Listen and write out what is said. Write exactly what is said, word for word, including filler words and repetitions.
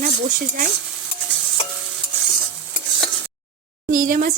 না বসে যায়। নিরামিষ।